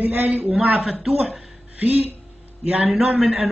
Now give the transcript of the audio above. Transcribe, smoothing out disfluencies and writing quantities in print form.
الأهلي ومع فتوح في يعني نوع من.